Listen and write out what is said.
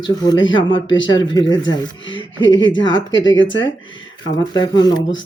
কিছু হলেই আমার প্রেশার বেড়ে যায়। এই যে হাত কেটে গেছে, আমার তো এখন অবস্থা।